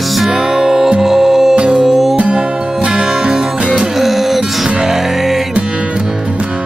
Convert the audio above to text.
Slow train.